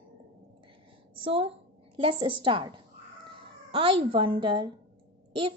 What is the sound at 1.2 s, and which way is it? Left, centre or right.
A woman's voice, right.